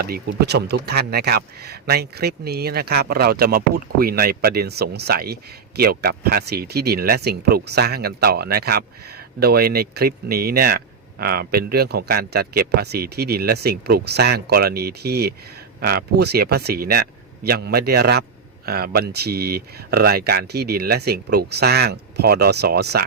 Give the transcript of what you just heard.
สดีคุณผู้ชมทุกท่านนะครับ ในคลิปนี้นะครับเราจะมาพูดคุยในประเด็นสงสัยเกี่ยวกับภาษีที่ดินและสิ่งปลูกสร้างกันต่อนะครับ โดยในคลิปนี้เนี่ย เป็นเรื่องของการจัดเก็บภาษีที่ดินและสิ่งปลูกสร้างกรณีที่ ผู้เสียภาษีเนี่ยยังไม่ได้รับ บัญชีรายการที่ดินและสิ่งปลูกสร้างพดส.